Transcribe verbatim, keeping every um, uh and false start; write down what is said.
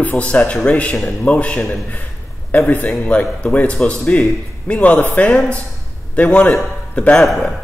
Saturation and motion and everything like the way it's supposed to be. Meanwhile, the fans, they want it the bad way.